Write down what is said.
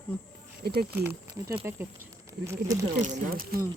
এটা কি? এটা প্যাকেট। এটা বিশেষ। হুম।